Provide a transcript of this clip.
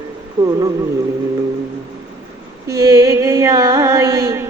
കുണുങ്ങി നിന്നു. ഏകയായി.